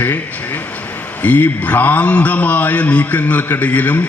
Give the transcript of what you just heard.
ഈ ഭ്രാന്തമായ നീക്കങ്ങൾക്കിടയിലും.